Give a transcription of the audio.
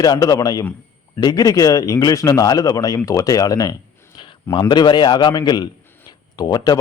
2 തവണയും ഡിഗ്രിക്ക് ഇംഗ്ലീഷിന് 4 തവണയും തോറ്റയാളിന് മന്ത്രി വരെ ആകാമെങ്കിൽ തോറ്റ.